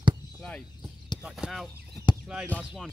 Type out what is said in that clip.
Play. Touch out. Play, last one.